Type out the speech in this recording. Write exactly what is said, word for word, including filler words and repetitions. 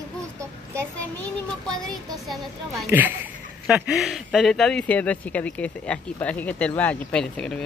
Injusto que ese mínimo cuadrito sea nuestro baño. Tania está diciendo, chica, de que aquí para que esté el baño. Espérense que no.